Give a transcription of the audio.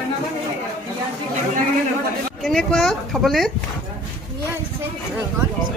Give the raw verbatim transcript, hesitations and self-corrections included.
কেনেকুৱা খাবলৈ? ধুনীয়া হৈছে খিচিৰিখন।